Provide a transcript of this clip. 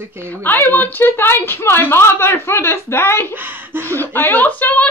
Okay, I want to thank my mother for this day. I also want